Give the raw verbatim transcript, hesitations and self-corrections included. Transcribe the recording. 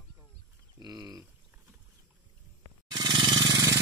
Hmm.